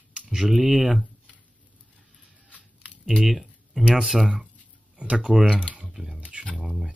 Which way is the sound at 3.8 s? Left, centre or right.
Centre.